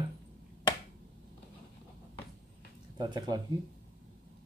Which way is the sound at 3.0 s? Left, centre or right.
Centre.